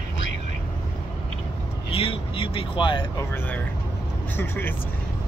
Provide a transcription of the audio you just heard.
Freezing. You be quiet over there.